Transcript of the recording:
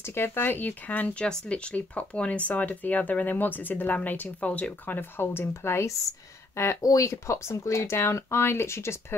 Together, you can just literally pop one inside of the other, and then once it's in the laminating folder, it will kind of hold in place. Or you could pop some glue down. I literally just put